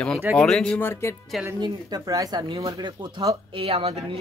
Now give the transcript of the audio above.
যেমন orange. New market challenging একটা price, আর new মার্কেটে কোথাও এই আমাদের।